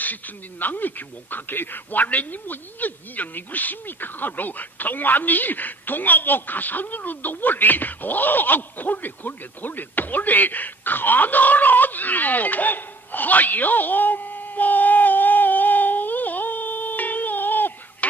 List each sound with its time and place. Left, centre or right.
0.0 s speech: left